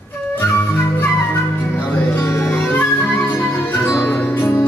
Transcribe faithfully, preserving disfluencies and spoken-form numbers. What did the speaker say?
(no speech)